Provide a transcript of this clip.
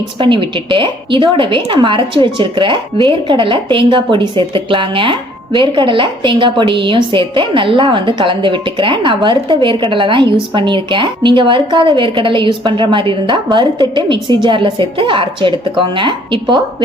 Mix பண்ணி விட்டுட்டு இதோடவே நம்ம அரைச்சி வச்சிருக்கிற வேர்க்கடலை தேங்காய் பொடி சேர்த்துக்கலாங்க. வேர்க்கடலை தேங்காய் பொடியையும் சேர்த்து நல்லா வந்து கலந்து விட்டுக்கிறேன். நான் வறுத்த வேர்க்கடலை தான் யூஸ் பண்ணியிருக்கேன். நீங்கள் வறுக்காத வேர்க்கடலை யூஸ் பண்ணுற மாதிரி இருந்தால் வறுத்துட்டு மிக்சி ஜாரில் சேர்த்து அரைச்சி எடுத்துக்கோங்க. இப்போ